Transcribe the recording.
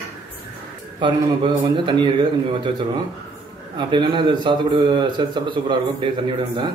பாருங்கள், நம்ம இப்போ கொஞ்சம் தண்ணி இருக்கிறத கொஞ்சம் வச்சு வச்சுருவோம். அப்படி இல்லைன்னா இது சாதத்துக்கூட சேர்த்து சாப்பிட்டா சூப்பராக இருக்கும். அப்படியே தண்ணியோட இருந்தால்.